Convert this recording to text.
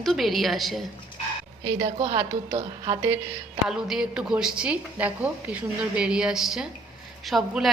বেরিয়ে আসে। এই দেখো হাতের তালু দিয়ে একটু ঘষছি, দেখো কি সুন্দর বেরিয়ে আসছে সবগুলো।